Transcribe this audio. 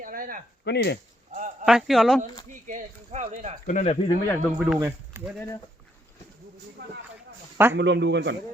ก็นี่เนี่ย ไปพี่อ๋อลง ก็นั่นแหละพี่ถึงไม่อยากลงไปดูไง ไป มารวมดูกันก่อน